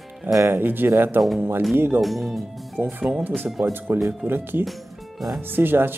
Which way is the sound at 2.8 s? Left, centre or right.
Right.